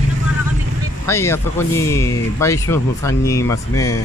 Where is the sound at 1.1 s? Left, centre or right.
Centre.